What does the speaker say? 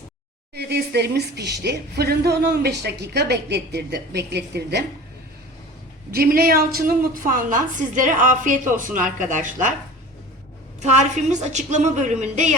Karideslerimiz pişti. Fırında 10-15 dakika beklettirdim. Cemile Yalçın'ın mutfağından sizlere afiyet olsun arkadaşlar. Tarifimiz açıklama bölümünde.